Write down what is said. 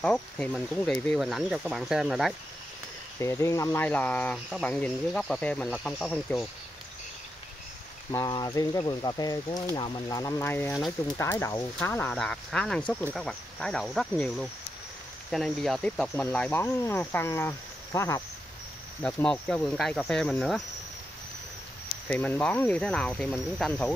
Tốt thì mình cũng review hình ảnh cho các bạn xem rồi đấy. Thì riêng năm nay là các bạn nhìn cái gốc cà phê mình là không có phân chuồng, mà riêng cái vườn cà phê của nhà mình là năm nay nói chung trái đậu khá là đạt, khá năng suất luôn các bạn, trái đậu rất nhiều luôn. Cho nên bây giờ tiếp tục mình lại bón phân hóa học đợt 1 cho vườn cây cà phê mình nữa. Thì mình bón như thế nào thì mình cũng tranh thủ.